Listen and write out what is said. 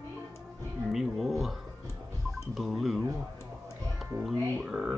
Mule, blue, bluer.